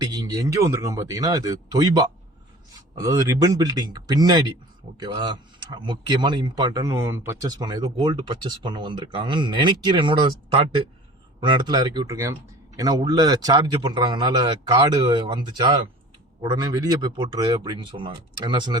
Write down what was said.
இங்கே எங்கே வந்திருக்கோம் பார்த்தீங்கன்னா, இது தொய்பா, அதாவது ரிப்பன் பில்டிங் பின்னாடி. ஓகேவா? முக்கியமான இம்பார்ட்டன்ட் ஒன்று பர்ச்சேஸ் பண்ண, ஏதோ கோல்டு பர்ச்சேஸ் பண்ண வந்திருக்காங்கன்னு நினைக்கிறேன். என்னோட தாட்டு ஒரு இடத்துல இறக்கி விட்ருக்கேன். ஏன்னா உள்ள சார்ஜ் பண்ணுறாங்கனால கார்டு வந்துச்சா உடனே வெளியே போய் போட்டுரு அப்படின்னு சொன்னாங்க. ஏன்னா சின்ன